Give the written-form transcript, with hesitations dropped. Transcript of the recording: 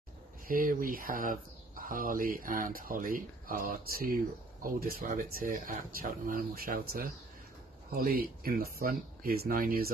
Here we have Harley and Holly, our two oldest rabbits here at Cheltenham Animal Shelter. Holly in the front is 9 years